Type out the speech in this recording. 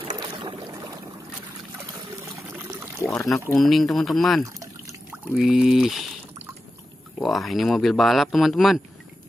Warna kuning teman-teman. Wih. Wah, ini mobil balap teman-teman.